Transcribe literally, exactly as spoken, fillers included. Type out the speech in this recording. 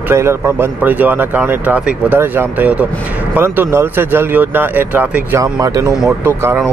Trailer પણ બંધ પડી જવાના કારણે ટ્રાફિક વધારે જામ થયો હતો. પરંતુ નલ સે જલ યોજના એ ટ્રાફિક જામ માટેનું મોટું કારણ.